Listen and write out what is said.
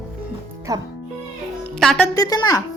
थांब, ताटात देते ना.